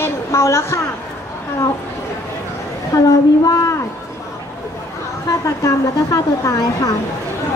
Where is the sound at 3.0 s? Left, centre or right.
Left.